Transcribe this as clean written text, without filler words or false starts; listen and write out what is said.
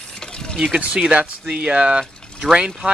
You can see that's the drain pipe.